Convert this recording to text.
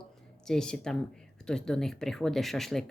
Це якщо там хтось до них приходить, шашлика.